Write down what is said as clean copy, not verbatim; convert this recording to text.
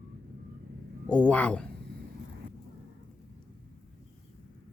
Oh wow.